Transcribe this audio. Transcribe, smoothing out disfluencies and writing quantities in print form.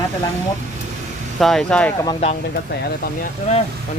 แต่รังมด ใช่ใช่กำลังดังเป็นกระแสเลยตอนเนี้ย ใช่ไหม มัน